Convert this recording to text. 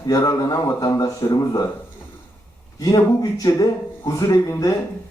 Yararlanan vatandaşlarımız var. Yine bu bütçede huzur evinde